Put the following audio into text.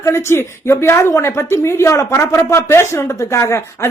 கழிச்சு எப்படியாவது உன்னை பத்தி மீடியாவில பரபரப்பா பேசணுன்றதுக்காக.